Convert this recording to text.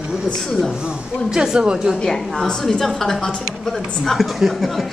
那个刺啊哈。这时候就点上。老师，你这样跑来跑去，不能唱。